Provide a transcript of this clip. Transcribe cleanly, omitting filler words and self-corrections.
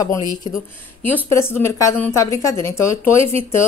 Sabão líquido. E os preços do mercado não tá brincadeira. Então, eu tô evitando.